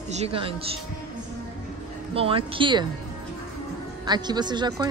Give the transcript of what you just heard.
Gigante. Bom, aqui você já conhece.